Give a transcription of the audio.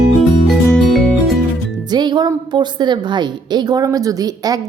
যেই গরম পড়ছে রে ভাই, এই গরমে যদি এক